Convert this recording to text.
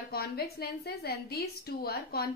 Convex lenses and these two are concave.